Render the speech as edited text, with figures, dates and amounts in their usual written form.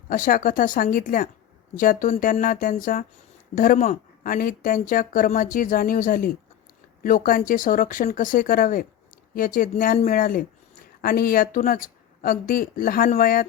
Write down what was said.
अशा कथा सांगितल्या ज्यातून त्यांना त्यांचा धर्म आणि त्यांच्या कर्माची जाणीव झाली. लोकांचे संरक्षण कसे करावे याचे ज्ञान मिळाले आणि यातूनच अगदी लहान वयात.